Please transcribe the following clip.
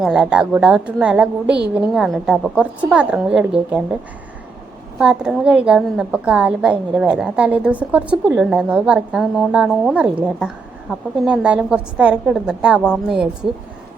അല്ല കേട്ടോ, good afternoon അല്ല, ഗുഡ് ഈവനിങ് ആണ് കേട്ടോ. അപ്പോൾ കുറച്ച് പാത്രങ്ങൾ കഴുകിയേക്കാണ്ട്. പാത്രങ്ങൾ കഴുകാൻ നിന്നപ്പോൾ കാല് ഭയങ്കര വേദന. തലേ ദിവസം കുറച്ച് പുല്ലുണ്ടായിരുന്നു, അത് പറിക്കാൻ നിന്നുകൊണ്ടാണോ എന്നറിയില്ല കേട്ടോ. അപ്പോൾ പിന്നെ എന്തായാലും കുറച്ച് തിരക്കെടുത്തിട്ടാവാമെന്ന് വിചാരിച്ച്.